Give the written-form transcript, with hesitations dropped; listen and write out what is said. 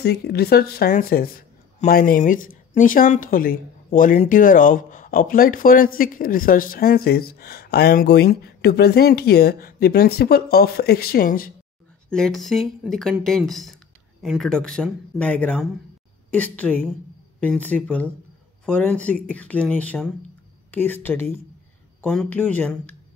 Research Sciences. My name is Nishant Hole, volunteer of Applied Forensic Research Sciences. I am going to present here the principle of exchange. Let's see the contents. Introduction, diagram, history, principle, forensic explanation, case study, conclusion.